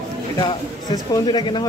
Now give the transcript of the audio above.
এটা শেষ পর্যন্ত এটা কেনা।